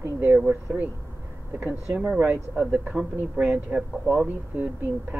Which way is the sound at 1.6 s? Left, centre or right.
Right.